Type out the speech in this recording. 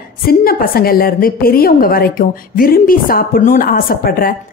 சின்ன பசங்கள்ல இருந்து பெரியவங்க வரைக்கும் விரும்பி சாப்பிடணும்னு ஆசைப்படுற.